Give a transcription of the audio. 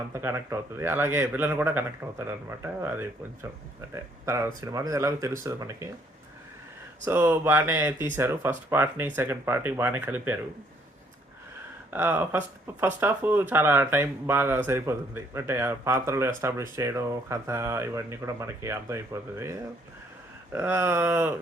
అంత కనెక్ట్ అవుతుంది. అలాగే విలన్ కూడా కనెక్ట్ అవుతాడు అనమాట. అది కొంచెం అంటే తర్వాత సినిమాలో ఎలాగో తెలుస్తుంది మనకి. సో బాగానే తీశారు. ఫస్ట్ పార్ట్ని సెకండ్ పార్ట్ని బాగానే కలిపారు. ఫస్ట్ హాఫ్ చాలా టైం బాగా సరిపోతుంది. అంటే ఆ పాత్రలు ఎస్టాబ్లిష్ చేయడం, కథ ఇవన్నీ కూడా మనకి అర్థమైపోతుంది.